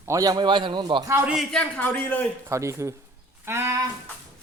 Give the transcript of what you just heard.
อ๋อ ยังไม่ไว้ทางนู้นบอก ข่าวดีแจ้งข่าวดีเลย ข่าวดีคือ